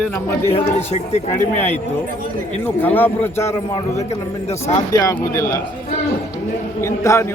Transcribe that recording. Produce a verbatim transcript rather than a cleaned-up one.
ನಮ್ಮ ದೇಹದಲ್ಲಿ ಶಕ್ತಿ ಕಡಿಮೆ ಆಯಿತು. ಇನ್ನು ಕಲಾ ಪ್ರಚಾರ ಮಾಡುವುದಕ್ಕೆ ನಮ್ಮಿಂದ ಸಾಧ್ಯ ಆಗುವುದಿಲ್ಲ. ಇಂತಹ.